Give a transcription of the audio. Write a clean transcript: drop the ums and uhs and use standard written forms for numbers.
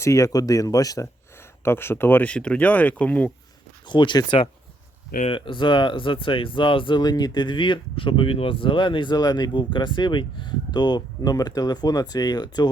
Всі як один, бачите? Так що, товариші трудяги, кому хочеться зазеленіти двір, щоб він у вас зелений-зелений був, красивий, то номер телефона цього.